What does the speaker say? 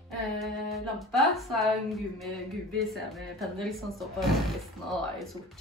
Lampe, så er en Gubi semipendel som står på ønskelisten og da i sort.